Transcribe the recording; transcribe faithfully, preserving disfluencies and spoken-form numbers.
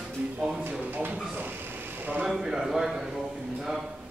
En vous disant, en vous disant quand même que la loi est un genre féminin.